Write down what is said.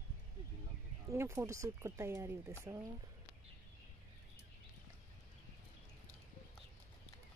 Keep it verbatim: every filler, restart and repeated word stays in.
यहाँ फोटोसुटको तयारी हुँदैछ।